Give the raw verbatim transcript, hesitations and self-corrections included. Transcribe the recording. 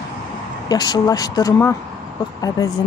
Yaşıllaşdırma əvəzinə.